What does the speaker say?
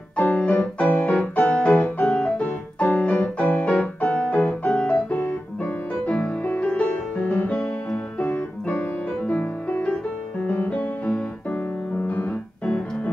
(no speech)